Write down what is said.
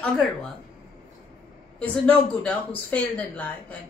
Agarwal is a no-gooder who's failed in life and